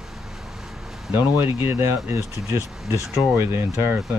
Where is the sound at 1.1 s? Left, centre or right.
Right.